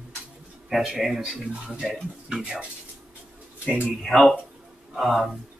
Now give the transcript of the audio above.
Pastor Amos and Odette need help. They need help.